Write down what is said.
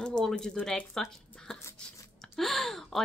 Um rolo de durex só aqui embaixo.